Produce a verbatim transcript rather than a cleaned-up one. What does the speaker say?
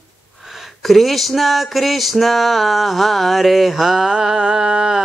Krishna Krishna, Hare Hare.